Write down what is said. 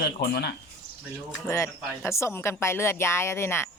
ลือดคนวะน่ะ ไม่รู้เขา เลือด ไป ผสมกันไปเลือดย้ายอะสิน่ะ